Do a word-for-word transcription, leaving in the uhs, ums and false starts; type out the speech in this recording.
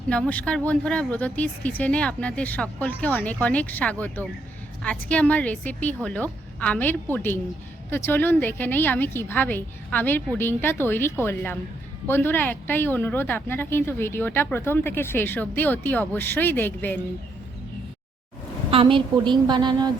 নমস্কার বন্ধুরা, ব্রততীস কিচেনে আপনাদের সকলকে অনেক অনেক স্বাগত। আজকে আমার রেসিপি হলো আমের পুডিং। তো চলুন দেখে নেই আমি কিভাবে আমের পুডিংটা তৈরি করলাম। বন্ধুরা, একটাই অনুরোধ, আপনারা কিন্তু ভিডিওটা প্রথম থেকে শেষ অবধি অতি অবশ্যই দেখবেন। আমের পুডিং বানানোর।